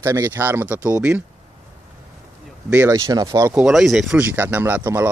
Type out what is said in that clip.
Te még egy hármat a Tóbin. Béla is jön a Falcóval. A izét, Fruzsikát nem látom a.